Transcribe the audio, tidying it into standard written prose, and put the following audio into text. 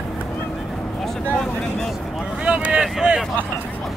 Three over here, three.